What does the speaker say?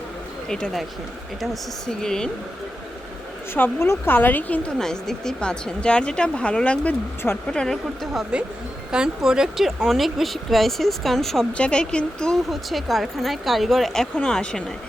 এটা দেখেন, এটা হচ্ছে সি গ্রিন। সবগুলো কালারই কিন্তু নাইস, দেখতেই পাচ্ছেন। যার যেটা ভালো লাগবে ঝটপট অর্ডার করতে হবে, কারণ প্রোডাক্টের অনেক বেশি ক্রাইসিস, কারণ সব জায়গায় কিন্তু হচ্ছে কারখানায় কারিগর এখনও আসে নাই।